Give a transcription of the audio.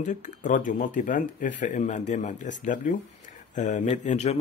Radio multiband FM and AM and SW, made in Germany.